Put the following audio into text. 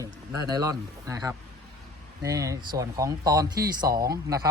ได้ไนล่อนนะครับ ในส่วนของตอนที่2นะครับ